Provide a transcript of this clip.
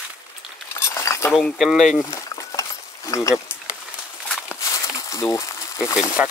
กระลงกระเลง ดูครับ ดูก็เป็นตัก